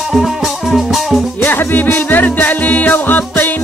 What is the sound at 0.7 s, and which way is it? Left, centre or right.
Music, centre.